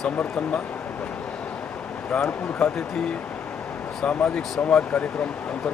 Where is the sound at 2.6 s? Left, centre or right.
Centre.